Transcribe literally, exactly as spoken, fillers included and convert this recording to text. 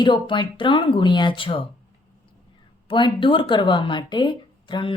Zero point ત્રણ ગુણ્યા છ. પોઈન્ટ દૂર કરવા માટે ત્રણના.